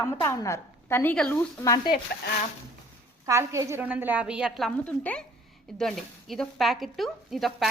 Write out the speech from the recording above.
అమ్ముతా ఉన్నారు. తనీగా లూస్ అంటే కాలు కేజీ 250 అట్లా అమ్ముతుంటే ఇద్దండి, ఇదొక ప్యాకెట్, ఇదొక.